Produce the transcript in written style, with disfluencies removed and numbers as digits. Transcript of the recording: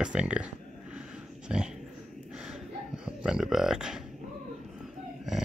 Finger. See? Bend it back.